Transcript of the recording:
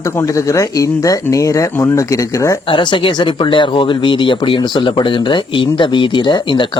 கொண்டிருக்கிற இந்த நேர முன்னுக்கு இருக்கிற அரசகேசரி பிள்ளையார் கோவில் வீதி அப்படி என்று சொல்லப்படுகின்ற இந்த வீதியில இந்த